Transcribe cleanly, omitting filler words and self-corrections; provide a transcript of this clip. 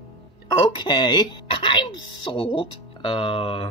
Okay, I'm sold.